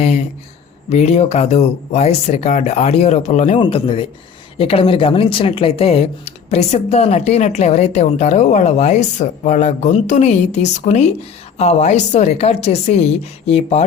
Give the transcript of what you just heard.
Video కాదు, voice record audio రూపంలోనే ఉంటుంది ఇది. ఇక్కడ మీరు గమనించినట్లయితే ప్రసిద్ధ నటీనటులు ఎవరైతే ఉంటారో వాళ్ళ వాయిస్, వాళ్ళ గొంతుని తీసుకుని ఆ వాయిస్తో రికార్డ్ చేసి ఈ.